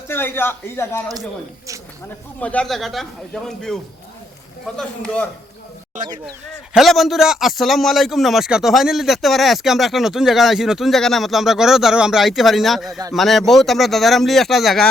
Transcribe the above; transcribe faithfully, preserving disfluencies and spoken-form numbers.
এইটা এই জায়গার ওই দেখুন, মানে খুব মজার জায়গাটা। ওই দেখুন ভিউ কত সুন্দর। হ্যালো বন্ধুরা, আসসালামু আলাইকুম, নমস্কার। তো ফাইনালি দেখতে পারে আজকে আমরা একটা নতুন জায়গা আইছি। নতুন জায়গা না, মতলব আমরা ঘরের দ্বারও আমরা আইতে পারি না, মানে বহুত আমরা দাদারামলি একটা জায়গা।